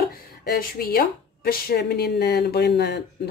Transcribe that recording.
شوية باش منين نبغي.